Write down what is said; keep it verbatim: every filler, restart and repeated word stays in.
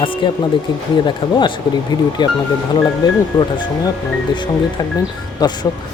আজকে আপনাদেরকে ঘুরিয়ে দেখাবো। আশা করি ভিডিওটি আপনাদের ভালো লাগবে এবং পুরোটার সময় আপনাদের সঙ্গেই থাকবেন দর্শক।